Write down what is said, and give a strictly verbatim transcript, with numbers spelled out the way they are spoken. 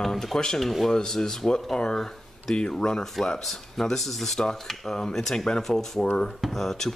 Uh, the question was, is what are the runner flaps? Now this is the stock um, intake manifold for uh, two.